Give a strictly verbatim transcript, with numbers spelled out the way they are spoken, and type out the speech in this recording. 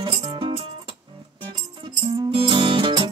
(no speech)